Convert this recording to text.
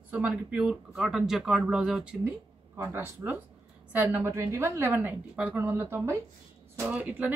So మనకి pure cotton jacquard blouse వచ్చింది, contrast blouse. Saree number 21, 1190, 1190. So ఇట్లనే.